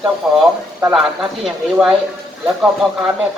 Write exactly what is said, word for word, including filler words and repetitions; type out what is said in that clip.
เจ้าของตลาดหน้าที่แห่งนี้ไว้ แล้วก็พ่อค้าแม่